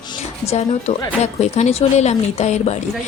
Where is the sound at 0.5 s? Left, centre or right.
Left.